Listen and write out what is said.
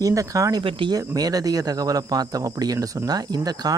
இந்த காணி பற்றிய மேலதிக தகவலை பார்த்தோம் அப்படி என்று சொன்னால், இந்த காணி